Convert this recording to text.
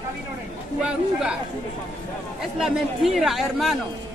Tu arruga es la mentira, hermano.